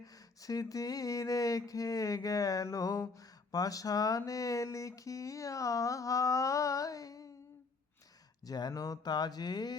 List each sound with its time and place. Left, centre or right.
0.0 s a sound: left
4.3 s speech: left
8.4 s speech: left